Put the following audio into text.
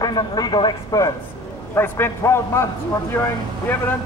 Independent legal experts. They spent 12 months reviewing the evidence.